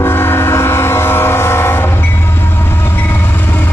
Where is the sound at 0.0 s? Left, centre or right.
Left.